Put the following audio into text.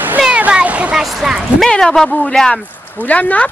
Merhaba arkadaşlar. Merhaba Buğlem. Buğlem ne